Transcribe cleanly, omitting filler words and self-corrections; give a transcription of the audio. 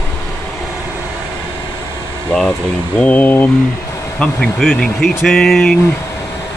Lovely and warm. Pumping, burning, heating.